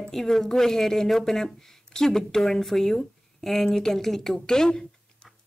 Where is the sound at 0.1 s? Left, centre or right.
Centre.